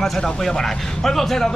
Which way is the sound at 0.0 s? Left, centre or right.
Centre.